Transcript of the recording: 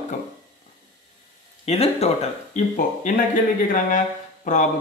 இது டோட்டல். இப்போ என்ன கேள்வி கேட்குறாங்க?